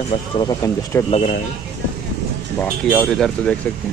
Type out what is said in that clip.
बस थोड़ा सा कंजस्टेड लग रहा है। बाकी और इधर तो देख सकते हैं।